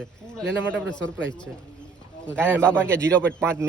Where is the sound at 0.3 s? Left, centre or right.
Centre.